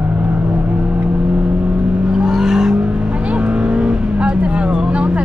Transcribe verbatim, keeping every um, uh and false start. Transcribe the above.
Allez. Ah, t'as fait... Non, t'as